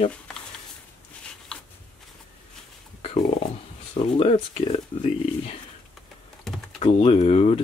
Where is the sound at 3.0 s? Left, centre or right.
Left.